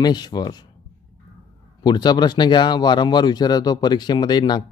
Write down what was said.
रामेश्वर. पुढचा प्रश्न घ्या, वारंवार विचारला जातो परीक्षेमध्ये.